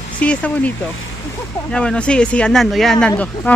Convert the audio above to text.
Sí, está bonito. Ya bueno, sigue, sigue andando, ya andando.